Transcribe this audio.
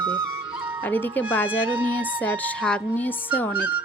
আর এদিকে বাজারও নিয়ে এসছে, আর শাক নিয়ে এসছে অনেক।